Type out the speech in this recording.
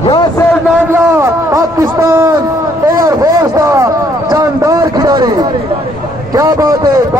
Yasir Nandla Pakistan air force का शानदार खिलाड़ी, क्या बात है।